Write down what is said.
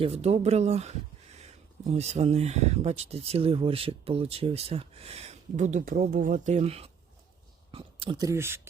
Вдобрила. Ось вони, бачите, цілий горщик получився. Буду пробувати трішки.